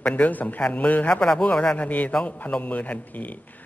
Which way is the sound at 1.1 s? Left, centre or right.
Centre.